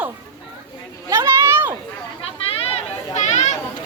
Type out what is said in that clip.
เร็วเร็ว กลับมา